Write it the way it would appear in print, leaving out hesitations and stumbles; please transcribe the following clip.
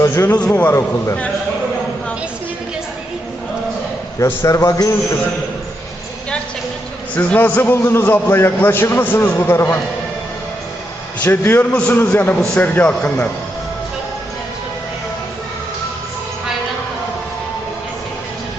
Çocuğunuz mu var okulda? Resmimi göstereyim mi? Göster bakayım kızım. Gerçekten çok Siz nasıl buldunuz abla? Yaklaşır mısınız bu tarafa? Bir şey diyor musunuz yani bu sergi hakkında? Çok güzel, çok beğendim. Hayran kaldım. Gerçekten çok.